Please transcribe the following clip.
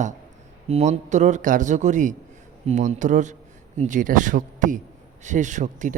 মন্ত্রর কার্যকরী, মন্ত্রর যেটা শক্তি, সেই শক্তিটা।